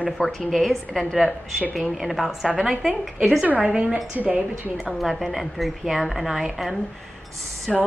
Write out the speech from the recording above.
To 14 days. It ended up shipping in about 7, I think. It is arriving today between 11 and 3 p.m. and I am so